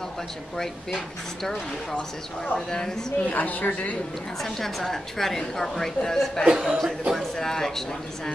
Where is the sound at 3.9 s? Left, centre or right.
Centre.